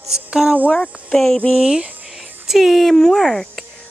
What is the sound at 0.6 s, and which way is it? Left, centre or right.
Speech, left.